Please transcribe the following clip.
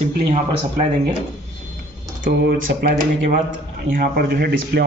Simply यहाँ पर supply देंगे। तो सप्लाई देने के बाद यहाँ पर जो है डिस्प्ले।